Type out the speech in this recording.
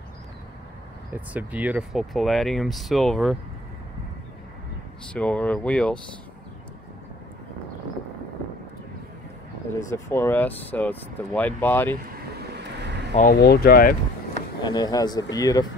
It's a beautiful palladium silver, silver wheels. It is a 4S, so it's the wide body, all-wheel drive, and it has a beautiful